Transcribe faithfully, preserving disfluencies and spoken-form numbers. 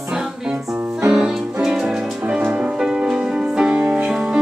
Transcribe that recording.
Sunbeams find you.